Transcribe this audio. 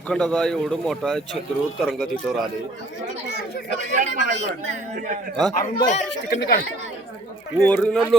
लोखंडाचा एवढं मोठा छत्रू तरंगत इथं आले. हा? ओरिजिनल.